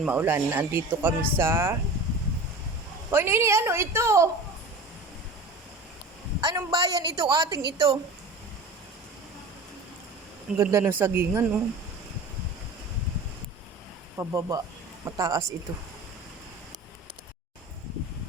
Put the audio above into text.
Maulan. Andito kami sa... Hoy, Nini, ano ito? Anong bayan ito ating ito? Ang ganda ng sagingan, oh. Pababa. Mataas ito.